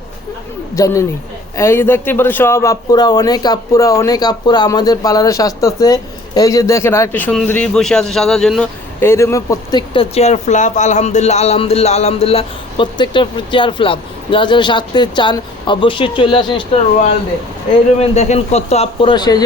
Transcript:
জানেনি। এই যে দেখতে পারেন সব আপুরা, অনেক আপুরা, অনেক আপুরা আমাদের পার্লারে সাজতেছে। এই যে দেখেন আরেকটা সুন্দরী বসে আছে সাজার জন্য। এই রুমে প্রত্যেকটা চেয়ার ফ্লাপ, আলহামদুলিল্লাহ আলহামদুলিল্লাহ আলহামদুলিল্লাহ, প্রত্যেকটা চেয়ার ফ্লাপ। যারা যারা সাজতে চান অবশ্যই চলে আসেন স্টার ওয়ার্ল্ডে। এই রুমে দেখেন কত আপুরা সেজে।